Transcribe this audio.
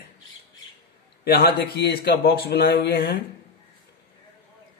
यहाँ देखिए इसका बॉक्स बनाए हुए हैं।